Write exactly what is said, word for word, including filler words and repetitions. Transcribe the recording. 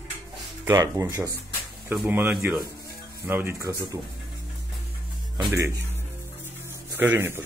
Так, будем сейчас, сейчас будем анодировать, наводить красоту. Андрей, скажи мне, пожалуйста.